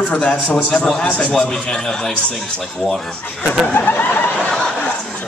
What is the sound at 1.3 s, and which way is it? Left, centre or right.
A man's voice, centre.